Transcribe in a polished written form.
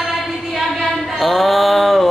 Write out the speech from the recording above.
Raditya ganteng. Oh.